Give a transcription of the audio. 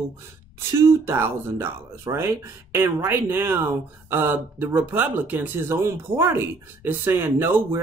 $2,000, right? And right now, the Republicans, his own party, is saying, no, we're